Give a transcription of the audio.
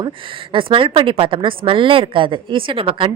Smell பண்ணி பார்த்தோம்னா ஸ்மெல்லே இருக்காது. ஈஸியாக நம்ம கண்டு.